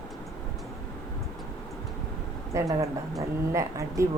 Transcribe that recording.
ഇതേണ്ട കണ്ടോ, നല്ല അടിപൊളി.